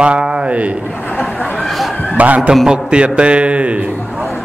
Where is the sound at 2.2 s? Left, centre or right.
Right.